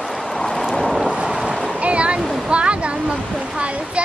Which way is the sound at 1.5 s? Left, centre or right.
Centre.